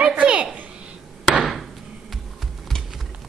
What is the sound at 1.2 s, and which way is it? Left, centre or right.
Hammer, centre.